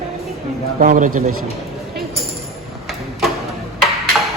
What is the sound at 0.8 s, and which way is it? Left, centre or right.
Speech, right.